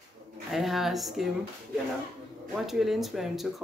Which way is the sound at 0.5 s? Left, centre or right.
Centre.